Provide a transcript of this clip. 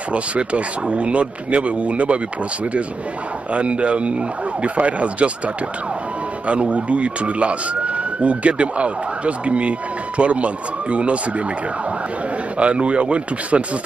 Frustrate us. We will never be frustrated. And the fight has just started, and we will do it to the last. We will get them out. Just give me 12 months. You will not see them again. And we are going to sensitize.